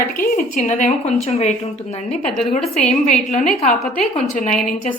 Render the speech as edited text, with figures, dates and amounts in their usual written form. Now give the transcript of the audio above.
వాటికి చిన్నదేమో కొంచెం వెయిట్ ఉంటుందండి, పెద్దది కూడా సేమ్ వెయిట్లోనే, కాకపోతే కొంచెం 9 ఇంచెస్.